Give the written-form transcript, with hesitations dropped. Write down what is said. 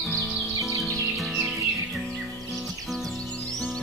(no speech)